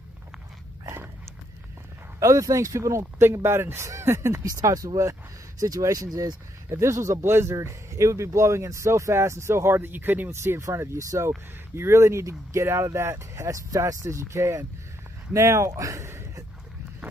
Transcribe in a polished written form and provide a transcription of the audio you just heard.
Other things people don't think about in these types of situations is if this was a blizzard, it would be blowing in so fast and so hard that you couldn't even see in front of you. So you really need to get out of that as fast as you can. Now,